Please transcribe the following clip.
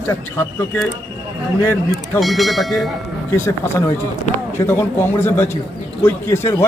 একটা ছাত্রকে খুনের মিথ্যা অভিযোগে তাকে কেসে ফাঁসানো হয়েছিল। সে তখন কংগ্রেসের ছিল। ওই কেসের ভয়।